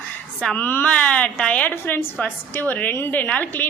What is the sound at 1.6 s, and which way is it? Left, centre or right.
A woman's voice, left.